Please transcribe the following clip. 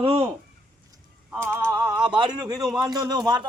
છું. આ બારીનું કીધું માનતો ન મારતો.